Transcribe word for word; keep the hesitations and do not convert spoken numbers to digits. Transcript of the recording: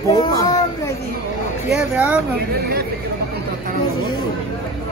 No, hombre, sí, sí es broma.